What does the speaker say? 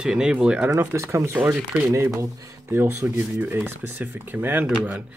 To enable it, I don't know if this comes already pre-enabled. They also give you a specific command to run.